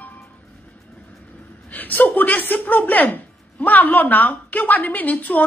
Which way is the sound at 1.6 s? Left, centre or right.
Left.